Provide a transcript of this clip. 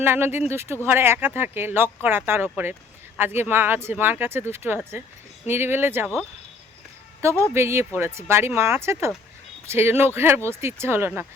অন্যান্য দিন দুষ্টু ঘরে একা থাকে, লক করা তার ওপরে। আজকে মা আছে, মার কাছে দুষ্টু আছে, নিরিবিলে যাব, তবুও বেরিয়ে পড়েছি। বাড়ি মা আছে তো, সেই জন্য ওখানে আর বসতে ইচ্ছা হলো না।